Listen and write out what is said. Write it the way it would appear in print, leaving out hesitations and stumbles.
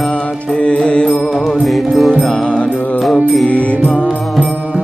আছে ও নিঠুরার কি।